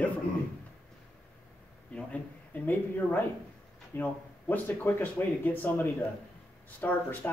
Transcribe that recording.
Differently. You know, and maybe you're right. You know, what's the quickest way to get somebody to start or stop?